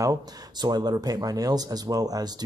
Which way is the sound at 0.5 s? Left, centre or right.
Right.